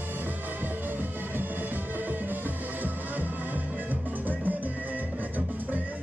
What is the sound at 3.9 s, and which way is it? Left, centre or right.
Music, right.